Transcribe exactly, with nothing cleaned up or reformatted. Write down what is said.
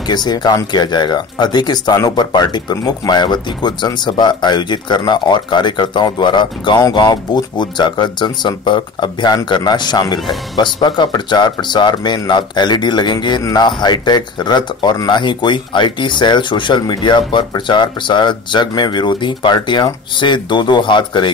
से काम किया जाएगा। अधिक स्थानों पर पार्टी प्रमुख मायावती को जनसभा आयोजित करना और कार्यकर्ताओं द्वारा गांव-गांव, बूथ-बूथ जाकर जनसंपर्क अभियान करना शामिल है। बसपा का प्रचार प्रसार में न एलईडी लगेंगे, न हाईटेक रथ और न ही कोई IT cell. Social media पर प्रचार प्रसार जग में विरोधी पार्टियां से दो दो हाथ करेगी।